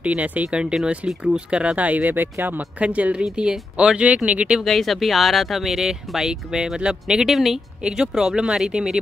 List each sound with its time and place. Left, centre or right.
0.0 s speech: right
0.8 s speech: centre; by 2.6 s right
2.8 s speech: right
4.6 s speech: centre
7.8 s speech: centre